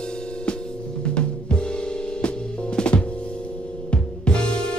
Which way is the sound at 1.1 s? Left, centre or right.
Left.